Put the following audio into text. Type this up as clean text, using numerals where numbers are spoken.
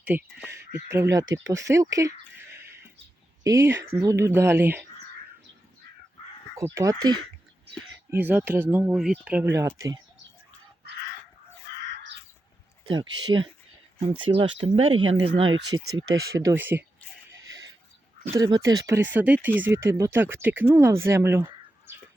Відправляти посилки і буду далі копати і завтра знову відправляти. Так, ще там ціла штенберг, я не знаю, чи цвіте ще досі. Треба теж пересадити її звідти, бо так втикнула в землю.